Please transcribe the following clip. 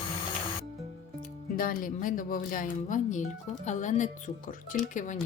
Далі ми додаємо ванільку, але не цукор, тільки ванільку.